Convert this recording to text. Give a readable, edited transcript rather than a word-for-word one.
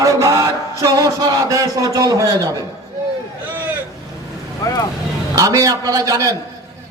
চুনারুঘাট সহ সারা দেশ অচল হয়ে যাবে। আপনারা জানেন,